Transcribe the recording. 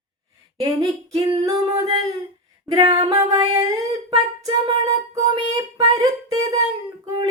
എനിക്കിന്നു മുതൽ ഗ്രാമവയൽ പച്ചമണക്കുമീ പരുത്തിതൻ.